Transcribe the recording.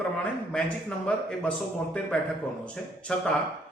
પ્રમાણે magic number એ 272 બેઠકોનો છે, છતાં.